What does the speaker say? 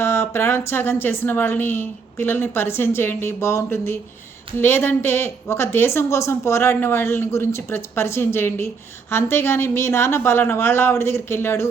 ప్రాణత్యాగం చేసిన వాళ్ళని పిల్లల్ని పరిచయం చేయండి, బాగుంటుంది. లేదంటే ఒక దేశం కోసం పోరాడిన వాళ్ళని గురించి పరిచయం చేయండి. అంతేగాని మీ నాన్న బలానా వాళ్ళ ఆవిడ దగ్గరికి వెళ్ళాడు.